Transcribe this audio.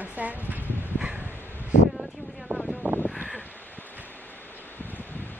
塞，睡都听不见闹钟。